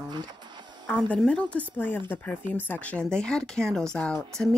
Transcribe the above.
On the middle display of the perfume section, they had candles out. To me,